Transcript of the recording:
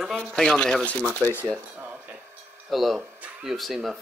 Hang on, they haven't seen my face yet. Oh, okay. Hello. You have seen my